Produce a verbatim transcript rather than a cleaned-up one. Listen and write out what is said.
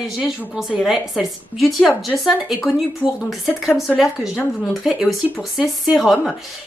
Léger, je vous conseillerais celle-ci. Beauty of Joseon est connue pour donc cette crème solaire que je viens de vous montrer et aussi pour ses sérums.